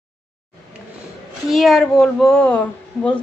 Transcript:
কি আর বলবো।